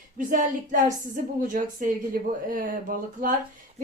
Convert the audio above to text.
Güzellikler sizi bulacak sevgili balıklar.